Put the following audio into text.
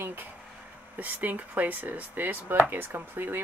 The stink places. This book is completely